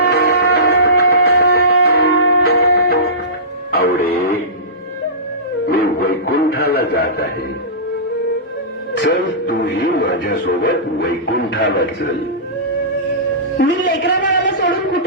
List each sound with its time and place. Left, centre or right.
0.1 s music: left
5.6 s music: left
9.0 s music: left
11.3 s speech: left
13.6 s a man's voice: left